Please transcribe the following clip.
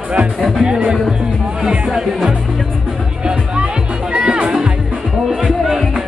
And Pia Royalty Sabi. Okay.